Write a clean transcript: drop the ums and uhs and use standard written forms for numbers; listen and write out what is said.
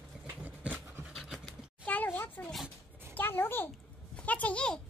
क्या लोगे आप सोने का? क्या लोगे? क्या चाहिए?